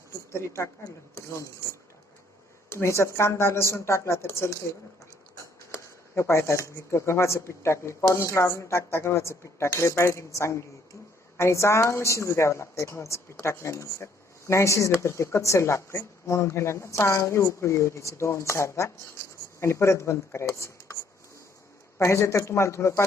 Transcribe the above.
तूप तरी टाका, नंतर लोणी तरी टाका. तुम्ही ह्याच्यात कांदा लसूण टाकला तर चालतंय बरं का. हे काय, गव्हाचं पीठ टाकले, कॉर्नफ्लॉवर न टाकता गव्हाचं पीठ टाकले, बाइंडिंग चांगली येते आणि चांगलं शिजू द्यावं लागतंय. गव्हाचं पीठ टाकल्यानंतर नाही शिजलं तर ते कच्चं लागतंय, म्हणून ह्याला ना चांगली उकळी येऊ द्यायची दोन चारदा आणि परत बंद करायचं. पाहिजे तर तुम्हाला थोडं.